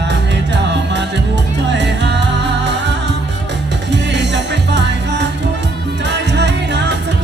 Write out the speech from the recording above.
ให้เจ้ามาจะห่วงช่วยหา พี่จะเป็นฝ่ายขาดทุนจะใช้นามส